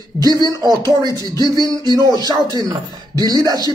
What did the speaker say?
Giving authority, giving, shouting the leadership.